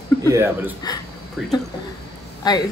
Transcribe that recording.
Yeah, but it's pretty terrible. All right.